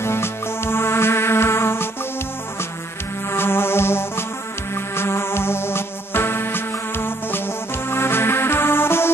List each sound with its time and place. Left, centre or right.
0.0 s music: left
3.3 s music: left